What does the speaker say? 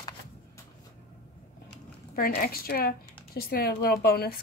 For an extra, just a little bonus.